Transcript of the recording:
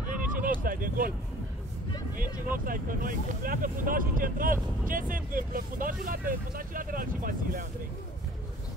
Nu e niciun offside, e gol. Nu e niciun offside, că noi, cum pleacă fundașul central, ce se întâmplă? Fundașul lateral, fundașul lateral și Vasile, Andrei.